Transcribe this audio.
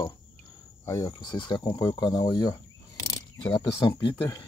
Aí, ó, que vocês que acompanham o canal aí, ó. Tilápia São Peter.